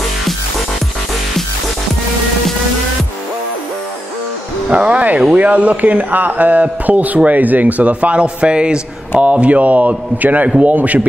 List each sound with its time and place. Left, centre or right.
4.6 s a man's voice: right